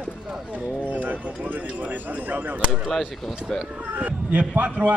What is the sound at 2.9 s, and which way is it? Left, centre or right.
Speech, centre.